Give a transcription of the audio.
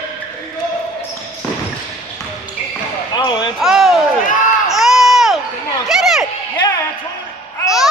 Oh, Antoine. Oh! Oh! Come on, get it! Yeah, Antoine. Oh!